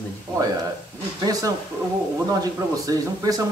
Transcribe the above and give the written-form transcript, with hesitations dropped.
Olha, não pensa, eu vou dar uma dica pra vocês, não pensa.